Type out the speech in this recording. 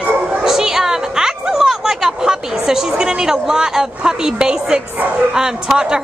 She acts a lot like a puppy, so she's going to need a lot of puppy basics taught to her.